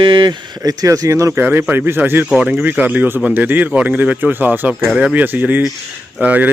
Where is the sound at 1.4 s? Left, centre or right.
Right.